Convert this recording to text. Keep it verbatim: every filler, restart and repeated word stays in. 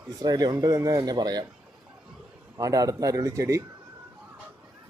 ഇസ്രായേലിൽ ഉണ്ട് എന്ന് തന്നെ പറയാം. ആണ്ട് അടുത്ത അരുളിച്ചെടി.